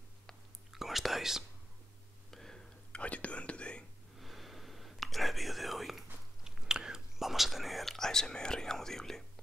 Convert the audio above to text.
¿Cómo estáis? How you doing today? En el vídeo de hoy vamos a tener ASMR inaudible.